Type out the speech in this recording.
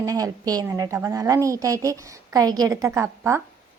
എന്നെ ഹെൽപ്പ് ചെയ്യുന്നുണ്ട് കേട്ടോ. അപ്പോൾ നല്ല നീറ്റായിട്ട് കഴുകിയെടുത്ത കപ്പ.